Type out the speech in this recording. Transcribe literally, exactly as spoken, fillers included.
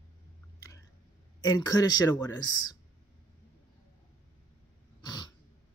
And coulda, shoulda, wouldas.